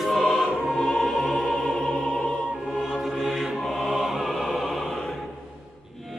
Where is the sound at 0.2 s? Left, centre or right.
Centre.